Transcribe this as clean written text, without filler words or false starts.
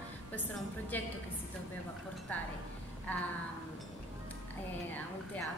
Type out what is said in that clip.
Questo era un progetto che si doveva portare a un teatro.